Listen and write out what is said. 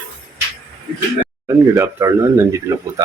Good afternoon. Nandito na po tayo.